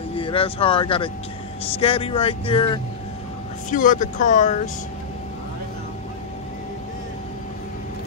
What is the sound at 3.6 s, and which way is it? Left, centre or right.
Speech, left.